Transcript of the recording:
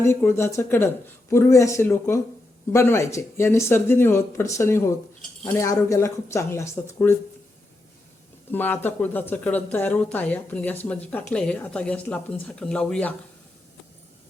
कुळथाचं कडण पूर्वी असे लोक बनवायचे. याने सर्दी नाही होत, पडसं नाही होत आणि आरोग्याला खूप चांगलं असतात कुळीत. मग आता कुळथाचं कडण तयार होत आहे. आपण गॅसमध्ये टाकलं आहे. आता गॅसला आपण झाकण लावूया.